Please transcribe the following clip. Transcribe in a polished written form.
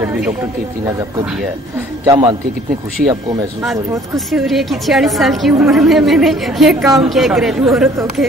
भी डॉक्टर कीर्ति ने आज आपको दिया है, क्या मानती है, कितनी खुशी आपको महसूस हो रही है? आज बहुत खुशी हो रही है कि 46 साल की उम्र में मैंने ये काम किया घरेलू औरत होके।